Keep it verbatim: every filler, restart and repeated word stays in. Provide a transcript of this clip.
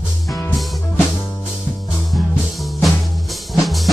(no speech)